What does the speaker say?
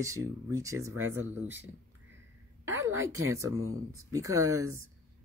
Issue reaches resolution. I like Cancer moons because